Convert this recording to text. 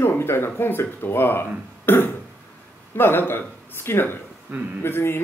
みたいなコンセプトは、まあなんか好きなのよ。別に。